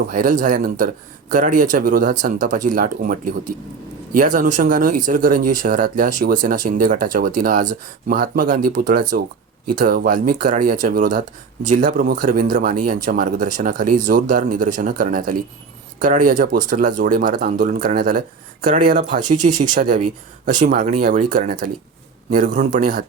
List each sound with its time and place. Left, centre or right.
0.1 s speech: right